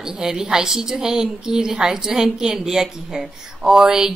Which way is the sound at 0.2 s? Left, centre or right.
Centre.